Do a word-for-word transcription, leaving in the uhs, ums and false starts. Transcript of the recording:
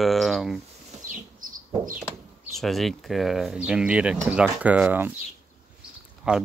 Să zic, gândire că dacă ar